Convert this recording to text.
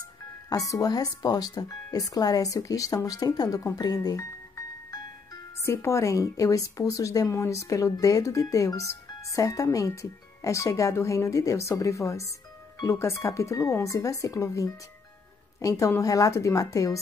A sua resposta esclarece o que estamos tentando compreender. Se, porém, eu expulso os demônios pelo dedo de Deus, certamente é chegado o reino de Deus sobre vós. Lucas capítulo 11, versículo 20. Então, no relato de Mateus,